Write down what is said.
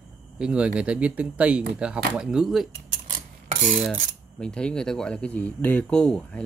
Cái người người ta biết tiếng Tây, người ta học ngoại ngữ ấy, thì mình thấy người ta gọi là cái gì, deco hay.